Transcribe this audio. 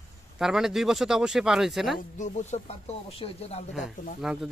তার মানে 2 বছর তো অবশ্যই পার হয়েছে না? 2 বছর পার তো অবশ্যই হয়েছে, নাহলে তো দাঁত না। না তো।